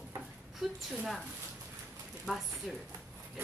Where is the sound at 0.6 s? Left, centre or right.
Centre.